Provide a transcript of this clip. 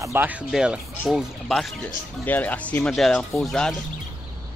Abaixo dela, acima dela é uma pousada.